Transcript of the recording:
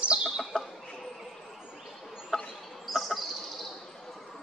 (no speech)